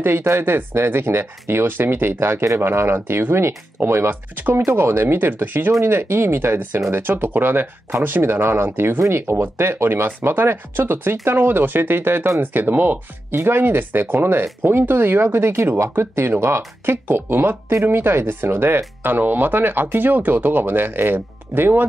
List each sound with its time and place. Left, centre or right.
0.0 s speech: right
5.7 s speech: right